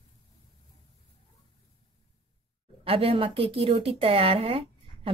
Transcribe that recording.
अब यह मक्के की रोटी तैयार है।